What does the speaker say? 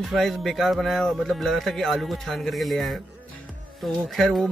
Fries बेकार बनाया, मतलब लगा था कि आलू को छान करके ले आए हैं, तो वो खैर वो।